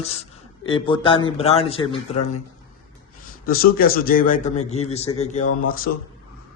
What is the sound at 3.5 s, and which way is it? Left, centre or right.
A man's voice, left.